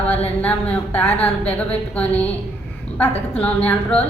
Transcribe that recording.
కావాలన్నా మేము ప్రాణాలు బిగబెట్టుకొని బతుకుతున్నాం. నెల రోజులు.